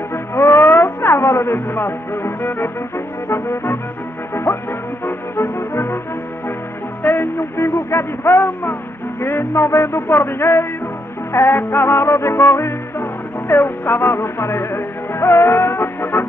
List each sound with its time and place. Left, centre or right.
0.1 s music: left
7.0 s speech: left
9.2 s music: left